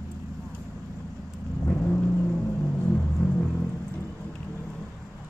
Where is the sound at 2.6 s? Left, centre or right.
Left.